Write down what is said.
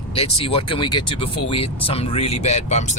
Let's see what can we get to before we hit some really bad bumps.